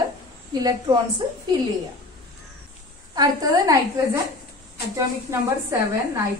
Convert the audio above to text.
Electrons ഫിൽ ചെയ്യാം. അടുത്തത് nitrogen, atomic number 7.